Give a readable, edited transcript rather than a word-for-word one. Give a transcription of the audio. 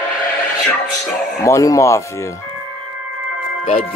Money Mafia. Bad.